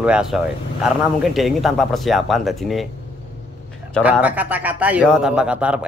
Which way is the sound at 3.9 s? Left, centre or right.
Centre.